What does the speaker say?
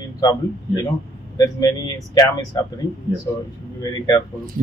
In trouble, there's many scam is happening. So you should be very careful.